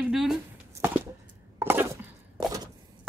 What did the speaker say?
Even doen. Zo.